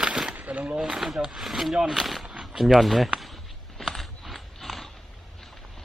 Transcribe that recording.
แต่ลงๆมันจะมันย่อน มันย่อนไง